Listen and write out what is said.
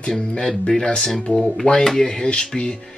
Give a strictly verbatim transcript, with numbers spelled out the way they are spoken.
Made brilliant simple, one year H P.